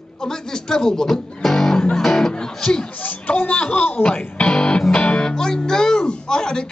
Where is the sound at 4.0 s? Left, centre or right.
Left.